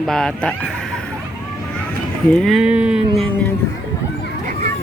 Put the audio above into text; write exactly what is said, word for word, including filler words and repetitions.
Bata. Yan, yan, yan.